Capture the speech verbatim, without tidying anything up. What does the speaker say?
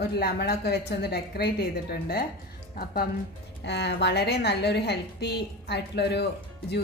ഒരു ലെമണൊക്കെ വെച്ചൊന്ന് ഡെക്കറേറ്റ് ചെയ്തിട്ടുണ്ട്. അപ്പം വളരെ നല്ലൊരു ഹെൽത്തി ആയിട്ടുള്ളൊരു ജ്യൂസ്.